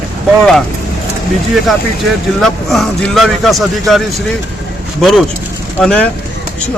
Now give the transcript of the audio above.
બરોડા. બીજી એક આપી છે જિલ્લા વિકાસ અધિકારી શ્રી ભરૂચ અને.